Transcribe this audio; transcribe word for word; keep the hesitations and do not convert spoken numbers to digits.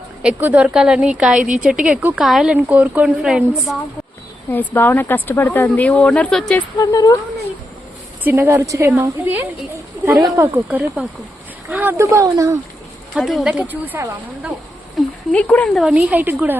ఎక్కువ దొరకాలని కాయ, ఈ చెట్టుకి ఎక్కువ కాయాలని కోరుకోండి ఫ్రెండ్స్. నైస్. భావన కష్టపడుతుంది. ఓనర్స్ వచ్చేస్తున్నారు. చిన్నగా చేయమా. కరివేపాకు, కరివేపాకు. ఆ, అద్దు భావన, అద్దు. చూసావా ముందు? నీకు కూడా అందవా? నీ హైట్ కూడా.